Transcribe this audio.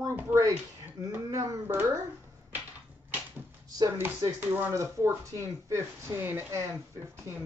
Group break number 70-60. We're on to the 14-15 and 15.